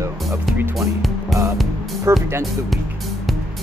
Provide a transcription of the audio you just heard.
Up 320. Perfect end to the week.